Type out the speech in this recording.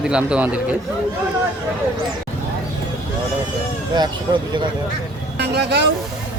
দিলাম তোমাদেরকে। 100 করে 2 টাকা।